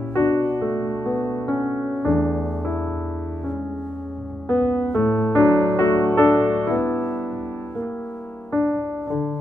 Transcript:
(no speech)